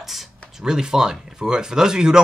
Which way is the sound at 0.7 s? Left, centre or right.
Centre.